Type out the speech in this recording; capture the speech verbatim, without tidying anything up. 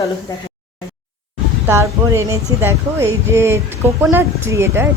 চলো দেখা। তারপর এনেছি দেখো এই যে কোকোনাট ট্রি, এটা।